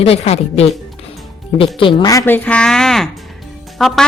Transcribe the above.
เลยค่ะเด็กๆ เด็กๆเก่งมากเลยค่ะ ต่อไป